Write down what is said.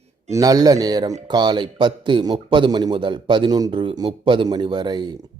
நல்ல நேரம் காலை 10:30 மணி முதல் 11:30 மணி வரை.